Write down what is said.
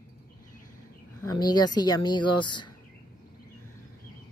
Amigas y amigos.